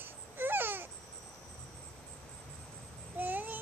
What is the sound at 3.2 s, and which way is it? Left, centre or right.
Babbling, right.